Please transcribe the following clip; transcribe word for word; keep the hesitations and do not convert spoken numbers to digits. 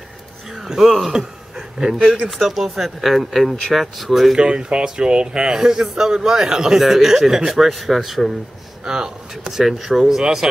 Oh. And Hey, we can stop off at... And and Chatswood. Going past your old house. We can stop at my house. No, it's an express bus from oh. Central. So that's how.